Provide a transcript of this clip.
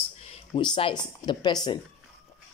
will size the person.